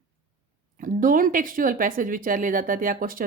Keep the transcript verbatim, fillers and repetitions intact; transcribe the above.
दोन textual passage विचारले जातात या क्वेश्चन.